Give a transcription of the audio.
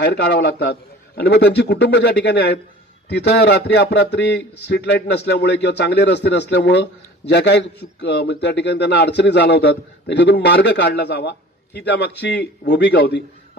बाहेर काढावं लागतात आणि मग त्यांची कुटुंब ज्या ठिकाणी आहेत तिथं रात्री अपरात्री स्ट्रीट लाईट नसल्यामुळे किंवा चांगले रस्ते नसल्यामुळं ज्या काय म्हणजे त्या ठिकाणी त्यांना अडचणी जाणवतात त्याच्यातून मार्ग काढला जावा, ही त्यामागची भूमिका होती.